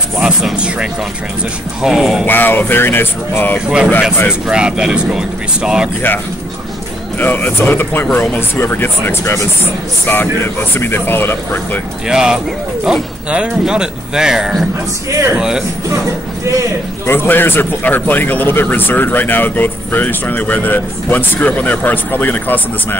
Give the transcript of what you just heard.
Blast Zone shrink on transition. Oh, wow, a very nice whoever gets this grab, that is going to be stock. Yeah. It's at the point where almost whoever gets the next grab is stock, assuming they follow it up correctly. Yeah. Oh, I got it there. I'm scared. But both players are playing a little bit reserved right now, both very strongly aware that one screw up on their part is probably going to cost them this match.